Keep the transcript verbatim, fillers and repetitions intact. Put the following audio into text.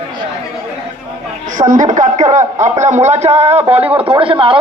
संदीप कातकर आपल्या मुलाच्या बॉलिंगवर थोडेसे नाराज.